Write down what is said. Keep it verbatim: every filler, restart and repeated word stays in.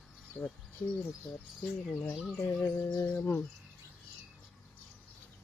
สดชื่นสดชื่นเหมือนเดิม